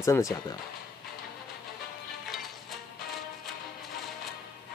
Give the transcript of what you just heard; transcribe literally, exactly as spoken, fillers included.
真的假的？